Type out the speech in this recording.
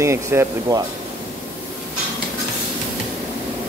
Except the guac.